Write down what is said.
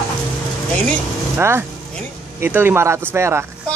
Yang ini? Hah? Ini? Itu 500 perak.